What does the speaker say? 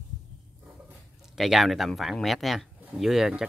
Cây rau này tầm khoảng mét nha, dưới chắc.